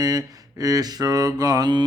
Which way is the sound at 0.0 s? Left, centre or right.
Right.